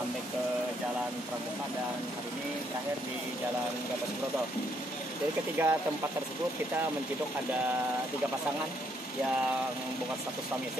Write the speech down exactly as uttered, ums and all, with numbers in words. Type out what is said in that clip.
Sampai ke Jalan Pramuka dan hari ini terakhir di Jalan Gatot Subroto. Jadi ketiga tempat tersebut kita menciduk ada tiga pasangan yang bukan status suami istri.